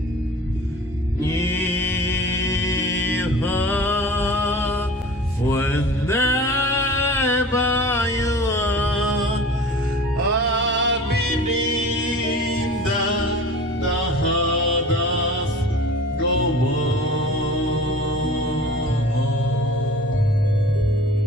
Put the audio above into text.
Near, far, wherever you are, I believe that the heart does go on.